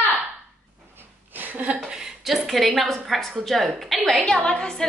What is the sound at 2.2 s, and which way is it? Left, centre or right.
A woman's voice, centre.